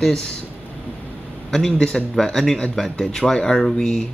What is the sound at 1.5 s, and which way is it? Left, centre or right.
Speech, centre.